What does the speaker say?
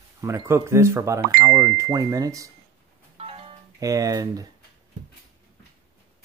I'm going to cook this for about an hour and 20 minutes, and